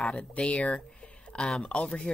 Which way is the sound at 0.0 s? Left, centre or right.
Left.